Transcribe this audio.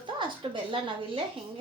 ಅಷ್ಟು ಬೆಲ್ಲ ನಾವಿಲ್ಲೇ ಹಿಂಗೆ.